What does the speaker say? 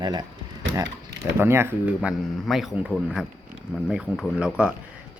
ได้แหละนะแต่ตอนนี้คือมันไม่คงทนครับ มันไม่คงทนเราก็